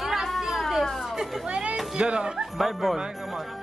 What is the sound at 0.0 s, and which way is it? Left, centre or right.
Chatter, centre.